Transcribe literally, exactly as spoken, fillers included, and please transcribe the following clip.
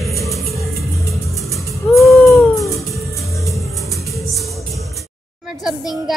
Woo! Something, guys.